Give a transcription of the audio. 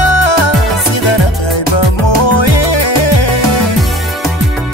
Sidana qayba mooye.